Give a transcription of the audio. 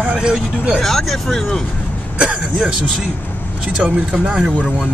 How the hell you do that? Yeah, I get free room. Yeah, so she told me to come down here with her one.